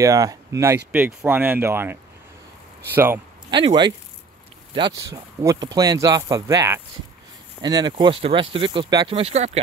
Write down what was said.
Nice big front end on it. So anyway, that's what the plans are for that. And then of course the rest of it goes back to my scrap guy.